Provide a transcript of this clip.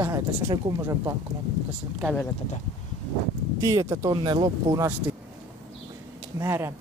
Ei tässä sen kummosempaa, kun mä tässä nyt kävelen tätä tietä tonne loppuun asti. Määrän.